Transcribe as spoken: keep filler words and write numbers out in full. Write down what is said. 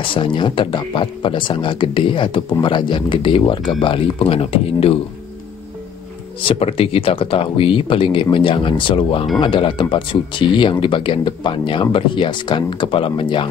Biasanya terdapat pada sanggah gede atau pemerajan gede warga Bali penganut Hindu. Seperti kita ketahui, Pelinggih Menjangan Seluang adalah tempat suci yang di bagian depannya berhiaskan kepala menjangan.